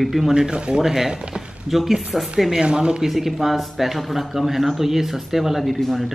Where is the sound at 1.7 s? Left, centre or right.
Centre.